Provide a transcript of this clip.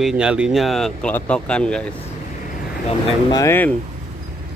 Nyalinya kelotokan guys, nggak main-main.